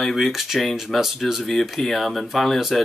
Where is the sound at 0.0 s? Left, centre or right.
Centre.